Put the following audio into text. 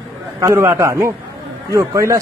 काठमाडौँबाट हामी यो कैलाश।